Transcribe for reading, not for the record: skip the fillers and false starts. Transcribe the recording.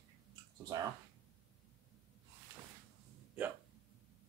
Som sanger. Ja.